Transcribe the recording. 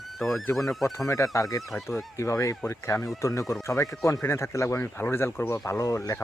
তো জীবনের প্রথম এটা টার্গেট, হয়তো কীভাবে এই পরীক্ষা আমি উত্তীর্ণ করবো। সবাইকে কনফিডেন্ট থাকতে লাগবো, আমি ভালো রেজাল্ট করবো, ভালো লেখা।